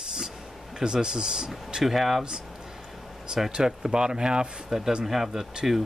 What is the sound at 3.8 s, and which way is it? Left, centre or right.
Speech, right.